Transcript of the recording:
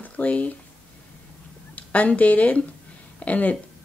Monthly, undated, and it